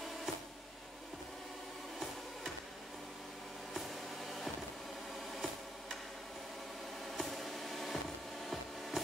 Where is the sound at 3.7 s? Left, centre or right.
Centre.